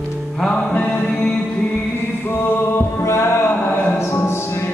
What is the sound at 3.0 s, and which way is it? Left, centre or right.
Music, left.